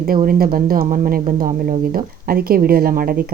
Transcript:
ಊರಿಂದ ಬಂದು ಅಮ್ಮನ ಮನೆಗೆ ಬಂದು ಆಮೇಲೆ ಹೋಗಿದ್ದು. ಅದಕ್ಕೆ ವಿಡಿಯೋ ಎಲ್ಲ ಮಾಡೋದಕ್ಕೆ.